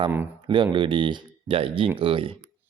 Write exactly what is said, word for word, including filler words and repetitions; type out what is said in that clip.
รรมเลื่องลือดีใหญ่ยิ่งเอย